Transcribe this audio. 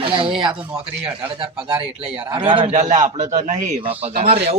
એટલે એ આ તો નોકરી 18,000 પગાર એટલે યાર. 18,000 લે, આપણે તો નહીં એવા પગાર. તમારે રહેવું.